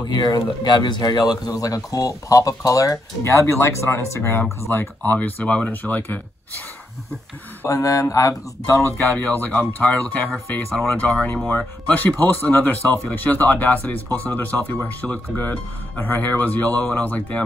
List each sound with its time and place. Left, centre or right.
0.1 s speech: left
7.6 s speech: left
9.2 s speech: left